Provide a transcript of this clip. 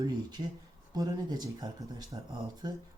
2. Bura ne diyecek arkadaşlar? 6.